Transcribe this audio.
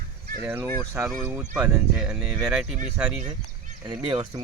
એટલે એનું સારું એવું ઉત્પાદન છે અને વેરાયટી બી સારી છે અને 2 વર્ષથી.